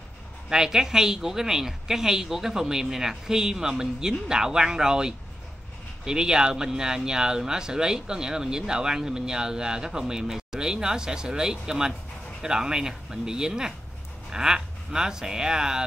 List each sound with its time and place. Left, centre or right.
0.5 s speech: centre